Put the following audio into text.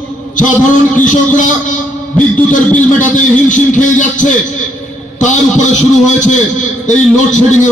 সাধারণ কৃষকরা বিদ্যুতের বিল মেটাতে হিমশিম খেয়ে যাচ্ছে, তার উপরে শুরু হয়েছে এই লোডশেডিং এর।